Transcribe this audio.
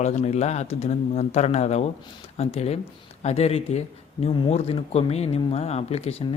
ಒಳಗನ ಇಲ್ಲ, 10 ದಿನದ ನಂತರನೇ ಅದಾವು ಅಂಥೇಳಿ. ಅದೇ ರೀತಿ ನೀವು 3 ದಿನಕ್ಕೊಮ್ಮೆ ನಿಮ್ಮ ಅಪ್ಲಿಕೇಶನ್.